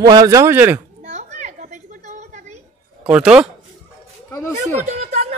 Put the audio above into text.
Morreu já, Rogerinho? Não, cara, acabei de cortar um lotado aí. Cortou? Cadê o seu?